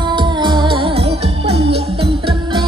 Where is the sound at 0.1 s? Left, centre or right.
Centre.